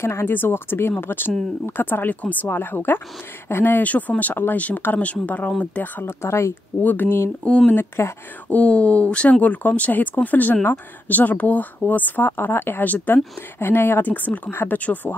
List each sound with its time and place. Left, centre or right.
0.0 s speech: left
6.8 s speech: left
7.4 s speech: centre
7.7 s speech: left
8.5 s speech: centre